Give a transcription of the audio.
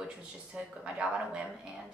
Which was just to quit my job on a whim and